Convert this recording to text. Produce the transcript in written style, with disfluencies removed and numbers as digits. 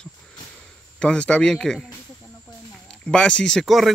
Entonces está bien que... Va, si se corren.